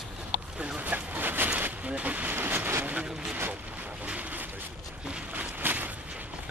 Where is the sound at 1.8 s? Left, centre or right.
Right.